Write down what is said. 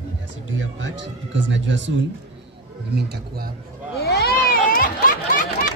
Just do your part because najua soon mimi nitakuwa hapo.